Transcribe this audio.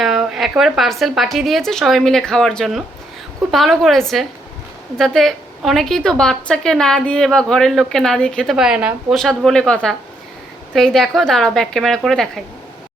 একেবারে পার্সেল পাঠিয়ে দিয়েছে সবাই মিলে খাওয়ার জন্য। খুব ভালো করেছে, যাতে অনেকেই তো বাচ্চাকে না দিয়ে বা ঘরের লোককে না দিয়ে খেতে পারে না, প্রসাদ বলে কথা। তো এই দেখো, দাঁড়াও ব্যাক ক্যামেরা করে দেখাই।